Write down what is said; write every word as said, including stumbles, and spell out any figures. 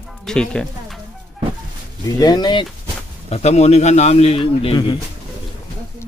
ठीक है। डिजाइन खत्म होने का नाम ले लेंगे।